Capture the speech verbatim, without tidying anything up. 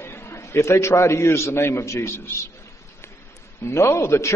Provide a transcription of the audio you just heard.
If they try to use the name of Jesus. No, the church.